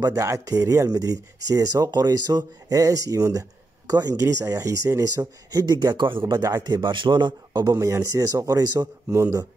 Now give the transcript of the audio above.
Kubadda cagta ee Real Madrid, siday soo qoreyso AS Mundo. Koox Ingiriis ayaa xiiseynayso xidiga kooxda kubadda cagta ee Barcelona, Aubameyang, siday soo qoreyso Mundo.